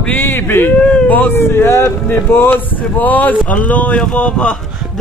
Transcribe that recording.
حبيبي بص يا ابني، بص بص. الله يا بابا.